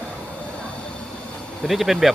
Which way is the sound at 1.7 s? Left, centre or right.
Centre.